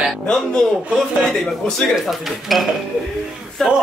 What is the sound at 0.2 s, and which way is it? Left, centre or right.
Speech, centre.